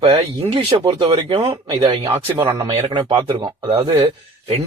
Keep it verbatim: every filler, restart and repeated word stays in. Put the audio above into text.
இப்ப இங்கிலீஷை பொறுத்த வரைக்கும் இதை ஆக்சிமோரான் நம்ம ஏற்கனவே பார்த்திருக்கோம். அதாவது ரெண்டு.